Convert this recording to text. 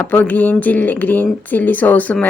അപ്പോൾ green chilli സോസും.